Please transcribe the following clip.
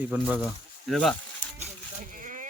ही पण बघा. हे बा.